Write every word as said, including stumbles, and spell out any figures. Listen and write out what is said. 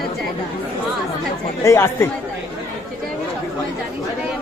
জায়গা, মা আস্থার জায়গা। এই আসতে। সেটাই আমি সবসময় জানি, সেটাই।